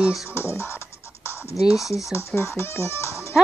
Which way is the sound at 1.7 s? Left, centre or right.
Centre.